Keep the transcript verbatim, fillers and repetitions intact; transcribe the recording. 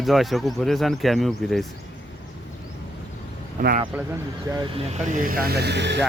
જો અશોક ઉભો રહેશે અને ખેમી ઊભી રહીશ અને આપણે છે ને રિક્ષા નીકળીએ, કારણ કે હજી રિક્ષા.